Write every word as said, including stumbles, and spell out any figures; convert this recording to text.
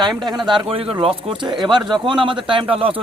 টাইমটা এখানে দাঁড় করিয়ে লস করছে। এবার যখন আমাদের টাইমটা লস।